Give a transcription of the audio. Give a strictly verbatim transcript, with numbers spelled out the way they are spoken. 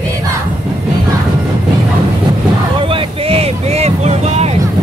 Forward, B! B, forward!